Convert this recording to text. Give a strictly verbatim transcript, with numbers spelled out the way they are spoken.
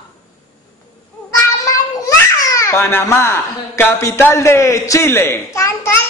Panamá. Panamá. Capital de Chile. Santiago.